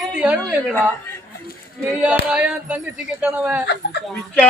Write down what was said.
எழவு எங்கடா? நீ யாரா என் தங்கச்சிக்கு கணவன்?